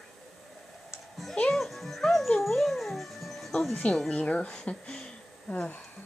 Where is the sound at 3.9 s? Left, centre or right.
Centre.